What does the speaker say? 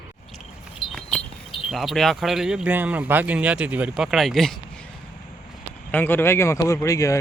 તો આપણે આ ખડેલી છે ભેં, હમણાં ભાગીને જતી હતી, વળી પકડાઈ ગઈ. ટંકોર વાગ્યામાં ખબર પડી ગઈ.